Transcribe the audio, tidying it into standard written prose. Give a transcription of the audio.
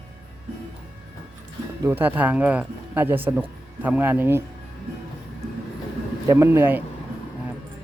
ดูท่าทางก็น่าจะสนุกทำงานอย่างนี้ แต่มันเหนื่อยนะครับ